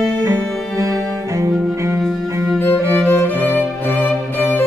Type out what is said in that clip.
(no speech)